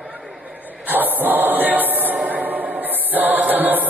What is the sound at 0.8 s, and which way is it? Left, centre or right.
Choir, right.